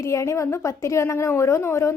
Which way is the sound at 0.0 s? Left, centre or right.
Left.